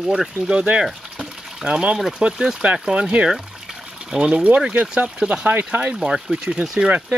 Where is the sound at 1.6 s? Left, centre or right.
Right.